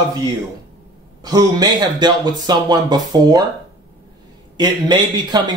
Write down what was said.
Of you who may have dealt with someone before, it may be coming